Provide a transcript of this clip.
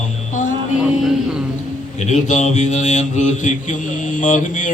എന്റെ കർത്താവേ, നിന്നെ ഞാൻ പ്രകീർത്തിക്കും. മഹിമയുടെ.